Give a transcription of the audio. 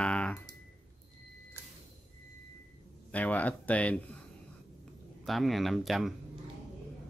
Daiwa XT 8500.